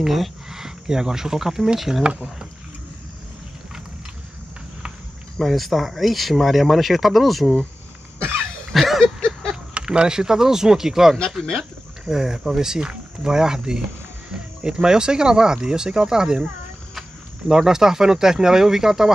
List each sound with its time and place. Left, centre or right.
0.0 s speech: centre
5.4 s speech: centre
8.7 s a sound: centre
9.2 s a sound: centre
9.8 s speech: right
17.5 s speech: centre